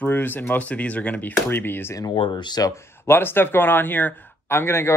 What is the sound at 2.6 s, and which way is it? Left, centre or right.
Speech, left.